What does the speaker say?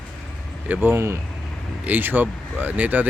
এবং এইসব নেতাদের।